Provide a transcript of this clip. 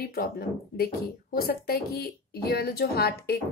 Problem. देखिए, हो सकता है कि ये वाला जो हार्ट एक।